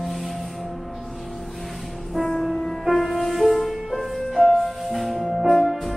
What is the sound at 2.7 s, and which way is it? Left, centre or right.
Music, centre.